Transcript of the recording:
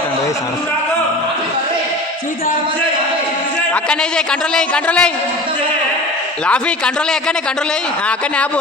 అక్కడనే కంట్రోల్ అయ్యి, కంట్రోల్ అయ్యి, లాఫీ కంట్రోల్ అయ్యి, అక్కడనే కంట్రోల్ అయ్యి, అక్కడనే ఆపు.